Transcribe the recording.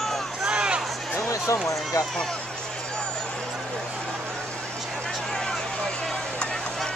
They went somewhere and got pumpkins.